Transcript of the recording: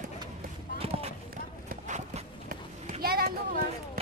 1-0.